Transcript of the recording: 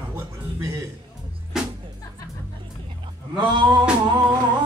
What was me? No.